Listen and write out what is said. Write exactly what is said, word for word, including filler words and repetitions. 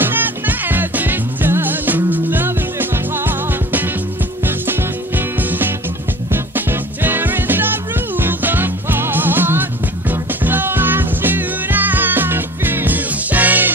That magic touch, love is in my heart, tearing the rules apart. So why should I feel shame?